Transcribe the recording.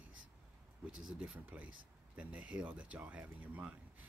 which is a different place than the hell that y'all have in your mind.